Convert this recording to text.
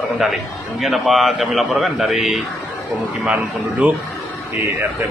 Terkendali. Demikian dapat kami laporkan dari pemukiman penduduk di RT.